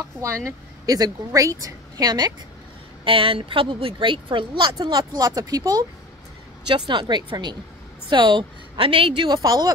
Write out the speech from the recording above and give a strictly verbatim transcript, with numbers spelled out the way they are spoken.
One is a great hammock and probably great for lots and lots and lots of people, just not great for me. So I may do a follow-up.